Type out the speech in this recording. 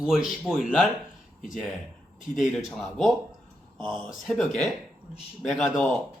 9월 15일 날 이제 디데이를 정하고 새벽에 맥아더.